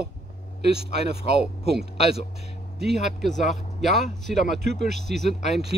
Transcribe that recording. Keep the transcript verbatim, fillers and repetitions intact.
Ist eine Frau. Punkt. Also, die hat gesagt, ja, ist wieder mal typisch, Sie sind ein Klima.